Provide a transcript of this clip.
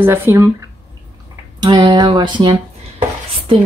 Za film właśnie z tym.